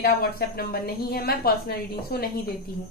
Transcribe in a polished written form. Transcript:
मेरा WhatsApp number नहीं है, मैं पर्सनल रीडिंग्स को नहीं देती हूँ।